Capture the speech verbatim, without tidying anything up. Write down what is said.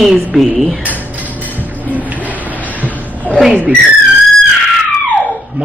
Please be. Please be coconut.